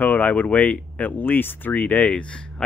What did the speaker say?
I would wait at least 3 days.